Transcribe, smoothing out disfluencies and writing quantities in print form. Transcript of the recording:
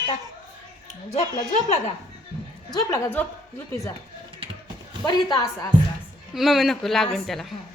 टाक. झोपला, झोपला का? झोपला का? झोप, झोपी जा. बरं, इथं असं असं असं. मम्मी, नको, लागेल त्याला.